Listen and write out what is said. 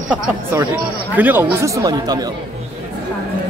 Sorry. 그녀가 웃을 수만 있다면.